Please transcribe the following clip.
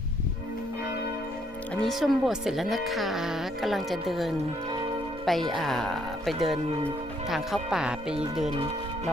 อันนี้ชมโบสถ์เสร็จแล้วนะคะกำลังจะเดิน ไปเดินทางเข้าป่าไปเดิน